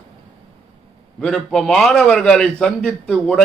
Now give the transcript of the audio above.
விருப்பமானவர்களை சந்தித்து